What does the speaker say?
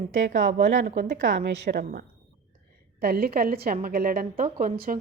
ఇంతే కాబోలు అనుకుంది కామేశ్వరమ్మ. తల్లి కళ్ళు చెమ్మగిల్లడంతో కొంచెం.